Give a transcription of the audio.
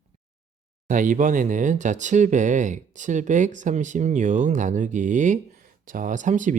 자, 이번에는 자, 736 나누기 자, 32.